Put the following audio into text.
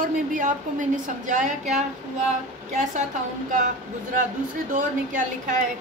में भी आपको मैंने समझाया क्या हुआ, कैसा था उनका गुजरा। दूसरे दौर में क्या लिखा है।